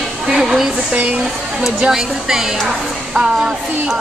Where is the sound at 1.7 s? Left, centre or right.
Centre.